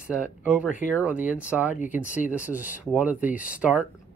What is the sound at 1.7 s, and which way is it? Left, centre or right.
Speech, left.